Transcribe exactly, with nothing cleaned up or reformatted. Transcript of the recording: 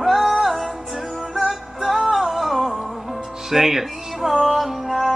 Run to look, don't Sing it. Be wrong.